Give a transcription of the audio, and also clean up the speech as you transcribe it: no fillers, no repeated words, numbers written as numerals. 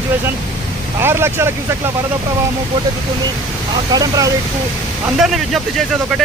Situation. 6 లక్షల క్యూసెక్ల వరద ప్రవాహము పోటెత్తుతుంది ఆ కడెం ప్రాజెక్టుకు. అందరినీ విజ్ఞప్తి చేసేది ఒకటే.